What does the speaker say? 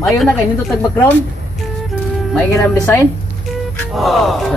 Mayo na kay nindot tag background. May ginam design.